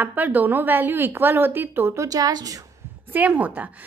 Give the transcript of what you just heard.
पर दोनों value equal होती तो चार्ज सेम होता।